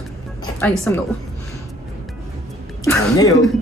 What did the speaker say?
A nie se mnou. A mě jo.